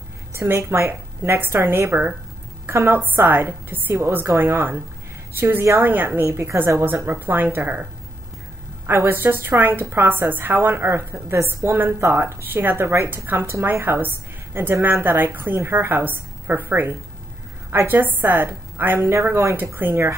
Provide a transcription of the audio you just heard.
to make my next door neighbor come outside to see what was going on. She was yelling at me because I wasn't replying to her. I was just trying to process how on earth this woman thought she had the right to come to my house and demand that I clean her house for free. I just said, I am never going to clean your